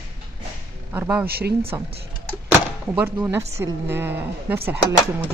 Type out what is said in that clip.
24 سنتي. وبرده نفس الحلة في.